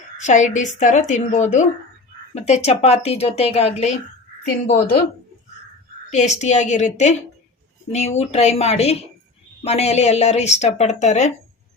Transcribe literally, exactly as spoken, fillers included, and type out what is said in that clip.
Side dish ಥರ ತಿನ್ಬೋದು ಮತ್ತು ಚಪಾತಿ ಜೊತೆಗಾಗಲಿ ತಿನ್ಬೋದು. ಟೇಸ್ಟಿಯಾಗಿರುತ್ತೆ. ನೀವು ಟ್ರೈ ಮಾಡಿ, ಮನೆಯಲ್ಲಿ ಎಲ್ಲರೂ ಇಷ್ಟಪಡ್ತಾರೆ.